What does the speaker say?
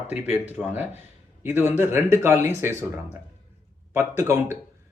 திருப்பி எடுத்துட்டு வாங்க. இது வந்து ரெண்டு கால்லையும் செய்ய சொல்கிறாங்க. 10 கவுண்ட்டு.